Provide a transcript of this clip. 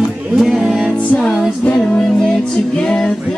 Yeah, it sounds better when we're together.